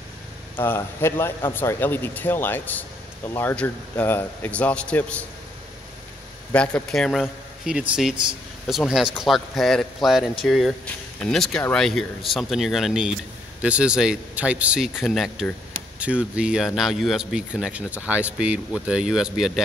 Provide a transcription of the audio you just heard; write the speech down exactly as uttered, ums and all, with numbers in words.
Uh, headlight, I'm sorry, L E D taillights, the larger, uh, exhaust tips, backup camera, heated seats. This one has Clark pad, plaid interior. And this guy right here is something you're gonna need. This is a Type C connector to the, uh, now U S B connection. It's a high speed with a U S B adapter.